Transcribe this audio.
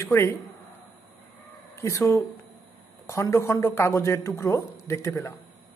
করেই কিছু খণ্ড খণ্ড কাগজের টুকরো দেখতে পেলাম।